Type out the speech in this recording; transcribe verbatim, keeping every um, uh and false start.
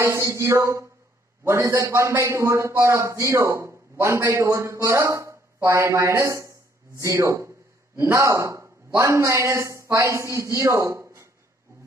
C zero. What is that? one by two whole to the power of zero. one by two whole to the power of five minus zero. Now one minus five C zero.